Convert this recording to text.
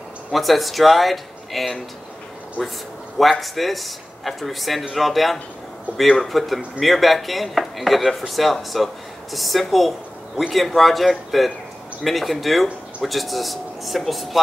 Once that's dried and we've waxed this, after we've sanded it all down, we'll be able to put the mirror back in and get it up for sale. So it's a simple weekend project that many can do with just a simple supply.